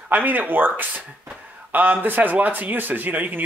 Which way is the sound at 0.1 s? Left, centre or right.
Right.